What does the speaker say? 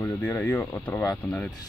Voglio dire, io ho trovato nelle